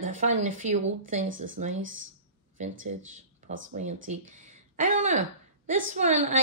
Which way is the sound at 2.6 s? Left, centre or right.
Right.